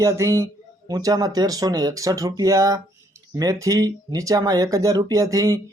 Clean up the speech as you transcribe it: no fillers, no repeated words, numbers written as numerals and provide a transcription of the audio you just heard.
રૂપિયાથી ઊંચામાં 1361 રૂપિયા. મેથી નીચામાં 1000 રૂપિયાથી.